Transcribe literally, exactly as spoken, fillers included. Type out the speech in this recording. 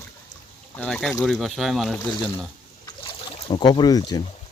এলাকার গরিব অসহায় মানুষদের জন্য। ক পরিবার দিচ্ছেন?